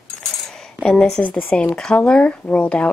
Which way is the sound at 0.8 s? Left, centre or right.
Centre.